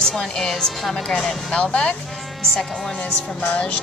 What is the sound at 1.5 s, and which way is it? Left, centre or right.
Speech, left.